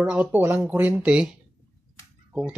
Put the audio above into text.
Out po, walang kuryente. Kung